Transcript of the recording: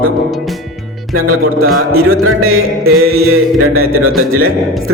ഞങ്ങൾ കൊടുത്ത 22/7/2025-ലെ.